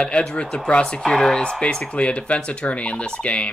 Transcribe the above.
Edgeworth the prosecutor is basically a defense attorney in this game.